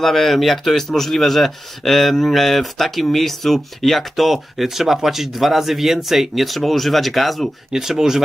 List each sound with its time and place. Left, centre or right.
0.0 s speech: centre
7.7 s speech: centre